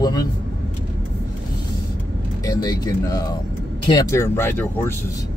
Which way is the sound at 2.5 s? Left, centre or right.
Centre.